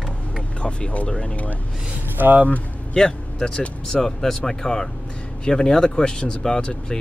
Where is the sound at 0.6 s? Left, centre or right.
Left.